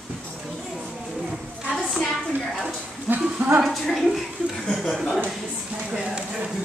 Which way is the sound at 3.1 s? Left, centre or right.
Right.